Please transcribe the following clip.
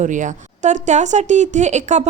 करूया. तर त्यासाठी इथे एका